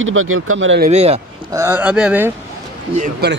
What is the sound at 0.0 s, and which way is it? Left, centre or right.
A man's voice, right.